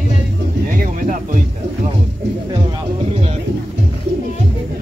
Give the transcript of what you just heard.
Tiene que comer la todita, no la.